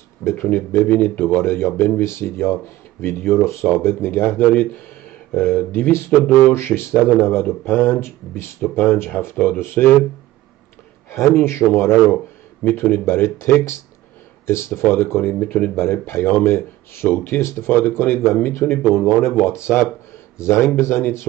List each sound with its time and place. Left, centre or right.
0.2 s speech: left
11.1 s speech: left
15.4 s speech: centre
15.7 s speech: left